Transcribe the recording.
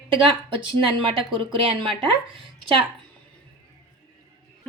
వచ్చిందనమాట కురుకురే అనమాట.